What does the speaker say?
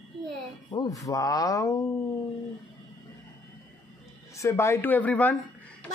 Yes. Oh wow. Say bye to everyone.